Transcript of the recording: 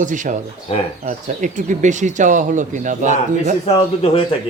25,000। হ্যাঁ। আচ্ছা, একটু কি বেশি চাওয়া হলো কিনা বা দুই না, বেশি চাওয়া যদি হয়ে থাকে।